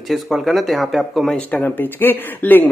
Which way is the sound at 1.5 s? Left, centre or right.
Left.